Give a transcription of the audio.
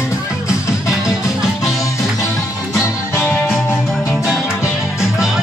(no speech)